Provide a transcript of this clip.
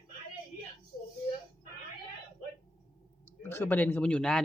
คือประเด็นคือมันอยู่หน้า